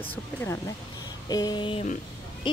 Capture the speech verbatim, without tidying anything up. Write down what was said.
Súper grande. Eh,